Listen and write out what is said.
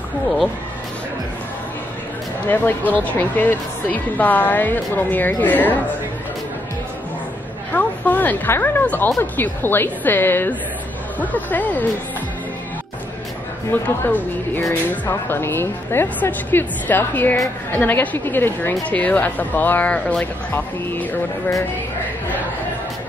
Cool. They have like little trinkets that you can buy, little mirror here. How fun. Kyra knows all the cute places. Look at this. Look at the weed earrings, how funny. They have such cute stuff here. And then I guess you could get a drink too at the bar or like a coffee or whatever.